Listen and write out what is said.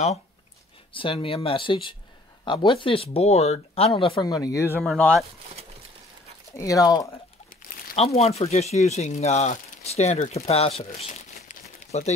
Send me a message. With this board, I don't know if I'm going to use them or not. You know, I'm one for just using standard capacitors, but they